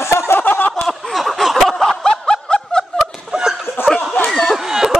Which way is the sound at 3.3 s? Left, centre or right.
Centre.